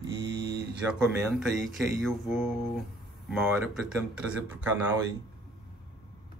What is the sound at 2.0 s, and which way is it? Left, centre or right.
Speech, centre.